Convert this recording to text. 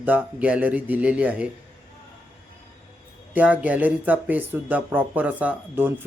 Gallery दिलेली आहे. त्या गॅलरीचा पेजसुद्धा प्रॉपर असा 2 फीट.